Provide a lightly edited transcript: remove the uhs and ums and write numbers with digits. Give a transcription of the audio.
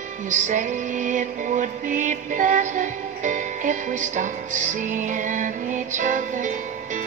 You say it would be better if we stopped seeing each other.